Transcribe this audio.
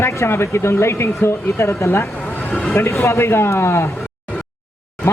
Attraction ಆಗಬೇಕು, ಇದೊಂದು lightings ಈ ಥರದ್ದೆಲ್ಲ ಖಂಡಿತವಾಗೂ ಈಗ.